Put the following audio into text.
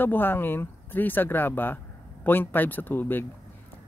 Sa buhangin, 3 sa graba, 0.5 sa tubig.